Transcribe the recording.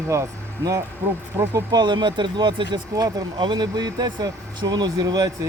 Газ. Прокопали метр 20 ескаватором, а ви не боїтеся, що воно зірветься?